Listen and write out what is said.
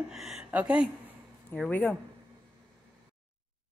Okay, here we go.